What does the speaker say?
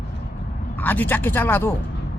아주 작게 잘라도.